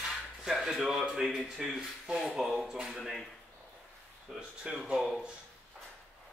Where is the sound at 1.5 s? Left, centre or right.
Centre.